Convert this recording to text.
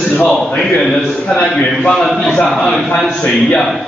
时候，很远的看到远方的地上，好像一滩水一样。